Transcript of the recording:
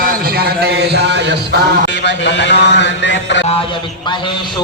శ్రీకంఠేశాయ స్వాహ. విద్మహే.